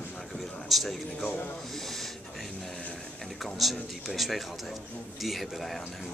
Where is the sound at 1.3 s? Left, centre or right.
Left.